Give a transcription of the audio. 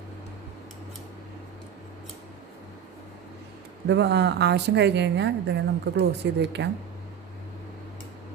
ഇത് ആവശ്യം കഴിഞ്ഞ് കഴിഞ്ഞാൽ ഇതിനെ നമുക്ക് ക്ലോസ് ചെയ്ത് വെക്കാം.